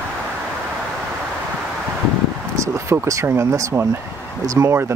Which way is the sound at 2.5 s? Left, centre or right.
Right.